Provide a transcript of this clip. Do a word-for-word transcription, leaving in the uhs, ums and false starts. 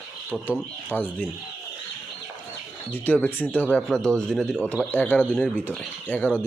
প্রথম পাঁচ দিন। দ্বিতীয় ভ্যাকসিন দিতে হবে আপনার দশ দিনের দিন অথবা এগারো দিনের ভিতরে, এগারো দিন।